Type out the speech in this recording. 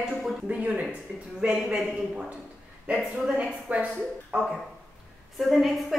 To put the units. It's very, very important. Let's do the next question. Okay. So the next question.